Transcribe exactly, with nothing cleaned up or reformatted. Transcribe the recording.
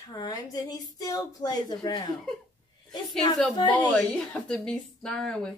Times and he still plays around. It's not He's a funny. Boy. You have to be stern with